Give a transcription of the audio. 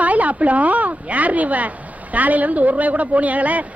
வாயில அப்பளம். யார் இவ? காலையில இருந்து ஒரு ரூபாய் கூட போனி ஆகல.